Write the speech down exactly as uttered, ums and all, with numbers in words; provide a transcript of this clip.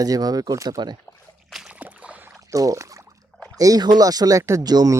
যেভাবে করতে পারে। তো এই হলো আসলে একটা জমি।